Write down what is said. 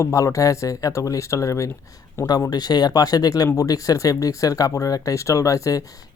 খুব ভালো ঠেয়াছে এতগুলি স্টলের বিন মোটামুটি সেই। আর পাশে দেখলাম বুটিক্সের ফেব্রিক্সের কাপড়ের একটা স্টল রয়েছে।